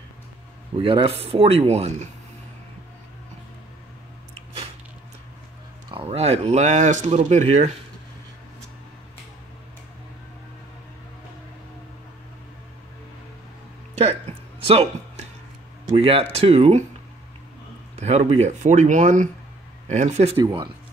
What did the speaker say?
We got a 41. All right, last little bit here. Okay, so we got two. The hell did we get? 41 and 51.